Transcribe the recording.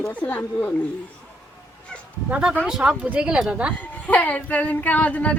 দাদা তুমি সব বুঝে গেলে দাদা। হ্যাঁ, সেদিনকে আমার জন্য।